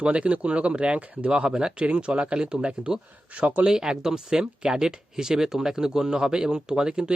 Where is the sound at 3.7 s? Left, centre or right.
Centre.